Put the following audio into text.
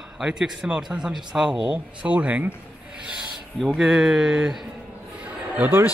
ITX 새마을 1034호 서울행, 요게 8시.